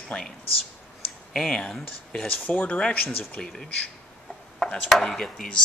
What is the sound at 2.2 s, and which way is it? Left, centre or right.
Speech, left.